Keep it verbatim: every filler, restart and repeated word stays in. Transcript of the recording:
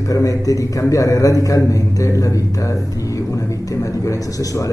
Permette di cambiare radicalmente la vita di una vittima di violenza sessuale.